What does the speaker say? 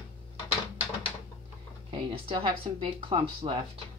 Okay, and I still have some big clumps left.